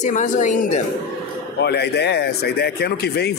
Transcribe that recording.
Mais ainda. Olha, a ideia é essa, a ideia é que ano que vem